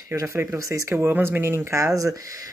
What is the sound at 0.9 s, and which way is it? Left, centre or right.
Speech, right.